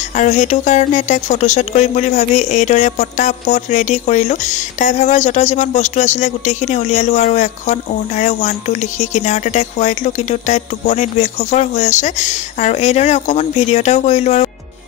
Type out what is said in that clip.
আৰু সেইটো কাৰণে তাইক ফটোশ্বুট কৰিম বুলি ভাবি এইদৰে পটাপট ৰেডি কৰিলোঁ। তাইৰ ভাগৰ যত যিমান বস্তু আছিলে গোটেইখিনি উলিয়ালোঁ আৰু এখন ওৰণাৰে 1 2 লিখি কিনাৰতে তাইক শুৱাই দিলোঁ, কিন্তু তাই টোপনিত বেখবৰ হৈ আছে। আৰু এইদৰে অকণমান ভিডিঅ' এটাও কৰিলোঁ আৰু।